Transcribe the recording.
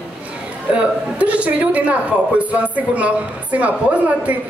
Držićevi ljudi napao, koji su vam sigurno svima poznati,